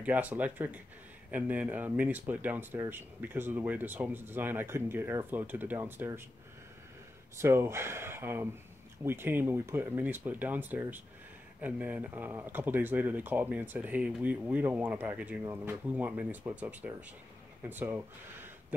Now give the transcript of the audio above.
Gas electric, and then a mini split downstairs. Because of the way this home's designed, I couldn't get airflow to the downstairs. So we came and we put a mini split downstairs, and then a couple days later they called me and said, hey, we don't want a package unit on the roof. We want mini splits upstairs. And so